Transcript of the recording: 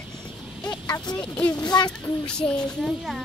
Et après, il va se coucher.